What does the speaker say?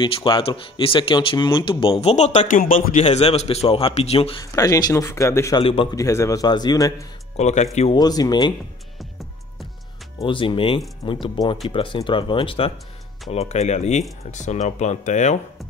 24. Esse aqui é um time muito bom. Vou botar aqui um banco de reservas, pessoal, rapidinho, pra gente não ficar, deixar ali o banco de reservas vazio, né? Colocar aqui o Osimhen. Osimhen, muito bom aqui para centroavante, tá? Colocar ele ali, adicionar o plantel.